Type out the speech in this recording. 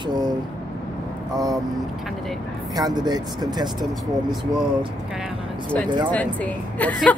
Candidates, contestants for Miss World Guyana Miss World Guyana. 2020.